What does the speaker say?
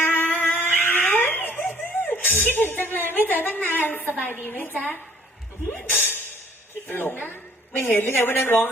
คิดถึงจังเลยไม่เจอตั้งนานสบายดีไหมจ๊ะ คิดถึงนะ ไม่เห็นหรือไงว่านั่งร้อง